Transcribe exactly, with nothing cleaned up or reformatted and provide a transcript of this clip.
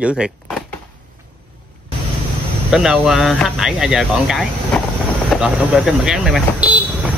Dữ thiệt. Tính đâu hết bảy ra giờ còn cái. Rồi ok, trên mặt gắn này mày.